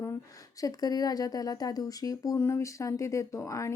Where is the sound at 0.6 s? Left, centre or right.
Left.